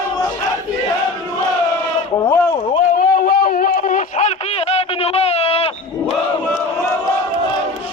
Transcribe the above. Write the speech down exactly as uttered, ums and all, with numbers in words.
شحال فيها من واو واو واو واو واو شحال فيها من واو. واو.